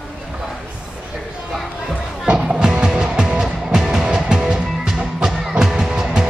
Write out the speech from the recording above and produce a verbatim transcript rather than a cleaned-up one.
(no speech)